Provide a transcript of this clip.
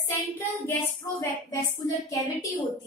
Central gastrovascular cavity होती।